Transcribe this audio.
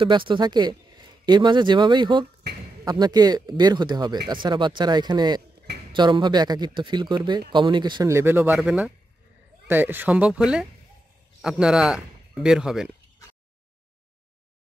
ব্যস্ত থাকে, এর মাঝে যেভাবেই হোক আপনাকে বের হতে হবে। তাছাড়া বাচ্চারা এখানে চরমভাবে একাকিত্ব ফিল করবে, কমিউনিকেশন লেভেলও বাড়বে না। তাই সম্ভব হলে আপনারা বের হবেন।